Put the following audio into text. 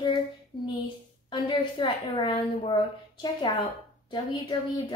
Under threat around the world, check out www.